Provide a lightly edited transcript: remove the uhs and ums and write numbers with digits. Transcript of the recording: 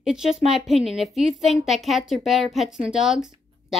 It's just my opinion. If you think that cats are better pets than dogs,